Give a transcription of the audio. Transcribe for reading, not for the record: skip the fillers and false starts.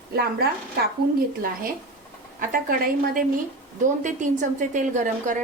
लांबडा कापून घेतला आहे. आता कढईमध्ये मी 2 ते 3 चमचे तेल गरम करत.